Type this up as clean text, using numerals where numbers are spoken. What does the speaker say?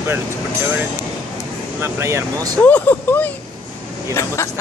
Súper, súper chévere. Una playa hermosa. Y vamos a estar.